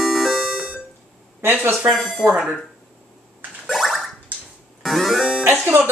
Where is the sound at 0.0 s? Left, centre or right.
Centre.